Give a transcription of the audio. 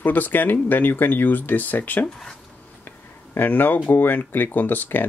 For the scanning, then you can use this section. And now go and click on the scan.